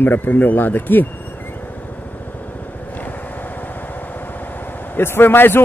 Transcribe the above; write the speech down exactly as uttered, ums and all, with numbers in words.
Câmera pro meu lado aqui. Esse foi mais um.